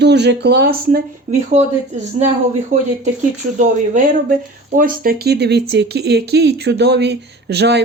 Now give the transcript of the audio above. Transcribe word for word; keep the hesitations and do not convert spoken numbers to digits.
Дуже класне, виходить, з нього виходять такі чудові вироби. Ось такі, дивіться, які, які чудові жайворонки.